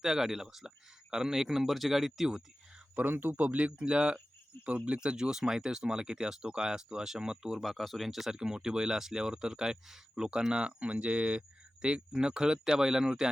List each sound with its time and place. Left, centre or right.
0.0 s speech: centre
2.9 s speech: right
4.5 s speech: left
4.9 s speech: centre
7.6 s speech: centre
8.3 s speech: centre